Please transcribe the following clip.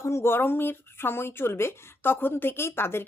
গরমের সময় চলবে তখন থেকেই তাদের।